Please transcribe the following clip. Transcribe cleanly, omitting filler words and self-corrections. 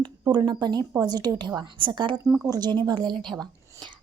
पूर्णपणे पॉझिटिव्ह ठेवा, सकारात्मक ऊर्जेने भरलेलं ठेवा.